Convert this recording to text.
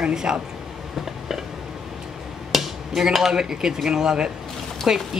Salad. You're gonna love it. Your kids are gonna love it. Quick,